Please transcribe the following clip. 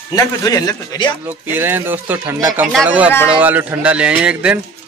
नल पे धोरिया, नल पे धोरिया। हम लोग पी रहे हैं दोस्तों, ठंडा कम पड़ गया, अब बड़ो वालों ठंडा ले आए एक दिन।